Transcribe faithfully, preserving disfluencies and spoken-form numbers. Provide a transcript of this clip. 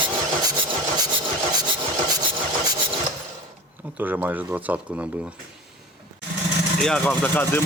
Ну, теж майже двадцятку набило. Як вам така дим?